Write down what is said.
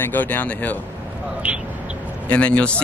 Then go down the hill. And then you'll see.